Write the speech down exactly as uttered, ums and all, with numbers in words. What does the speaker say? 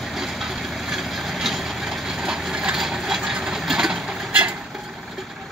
(no speech)